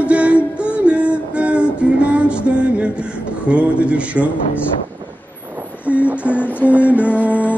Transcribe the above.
День, дай мне эту ночь, дай мне хоть один шанс, и ты поймешь.